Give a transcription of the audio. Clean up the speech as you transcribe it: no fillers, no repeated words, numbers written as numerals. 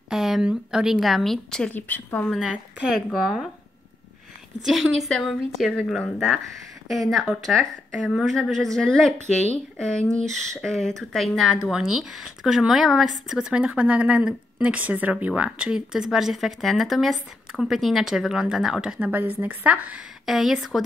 Origami, czyli przypomnę tego, gdzie niesamowicie wygląda na oczach. Można by rzec, że lepiej niż tutaj na dłoni. Tylko że moja mama, z tego co pamiętam, chyba na Nyxie zrobiła, czyli to jest bardziej efekt ten. Natomiast kompletnie inaczej wygląda na oczach na bazie z Nyxa. Jest chłodniejszy.